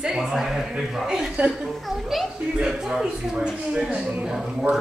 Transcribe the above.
Well, no, they had big rocks. We had rocks and sticks. The mortar.